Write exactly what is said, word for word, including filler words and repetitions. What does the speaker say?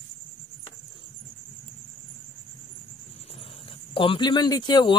Complement is a.